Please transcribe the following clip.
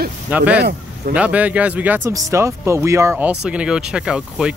Not bad. Not bad, guys. We got some stuff, but we are also gonna go check out Koi.